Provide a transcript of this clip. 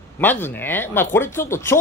まずね、まあこれちょっと超